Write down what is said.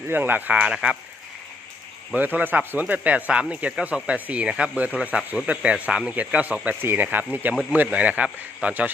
เรื่องราคานะครับ เบอร์โทรศัพท์ 0883179284 นะครับ เบอร์โทรศัพท์ 0883179284 นะครับ นี่จะมืดๆหน่อยนะครับ ตอนเช้า